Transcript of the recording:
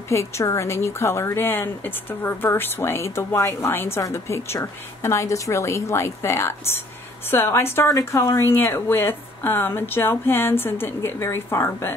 Picture and then you color it in. It's the reverse way. The white lines are the picture, and I just really like that. So I started coloring it with gel pens and didn't get very far, but